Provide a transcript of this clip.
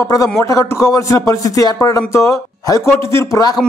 మూటగట్టుకోవాల్సిన పరిస్థితి ఏర్పడడంతో హైకోర్టు తీర్పు రాకముందే.